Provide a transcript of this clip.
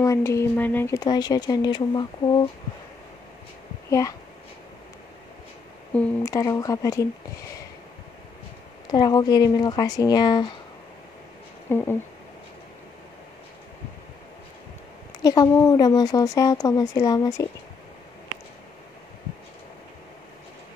Di mana gitu aja, jangan di rumahku ya. Ntar aku kabarin, ntar aku kirimin lokasinya. Ini kamu udah mau selesai atau masih lama sih?